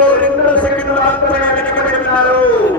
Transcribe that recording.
2 సెకండ్లు మాత్రమే వెనుకబడి ఉన్నారు.